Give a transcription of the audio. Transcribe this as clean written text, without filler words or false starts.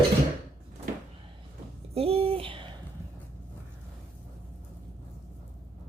І.